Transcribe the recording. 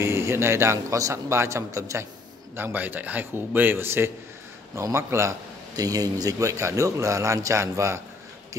Hiện nay đang có sẵn 300 tấm tranh đang bày tại hai khu B và C. Nó mắc là tình hình dịch bệnh cả nước là lan tràn và.